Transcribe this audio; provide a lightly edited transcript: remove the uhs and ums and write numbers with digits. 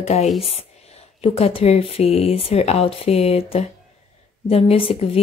Guys, look at her face, her outfit, the music.